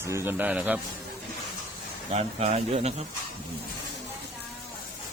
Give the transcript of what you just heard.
ซื้อกันได้นะครับ ร้านค้าเยอะนะครับ